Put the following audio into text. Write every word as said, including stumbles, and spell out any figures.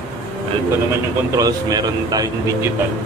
Ito naman yung controls, meron tayong digital.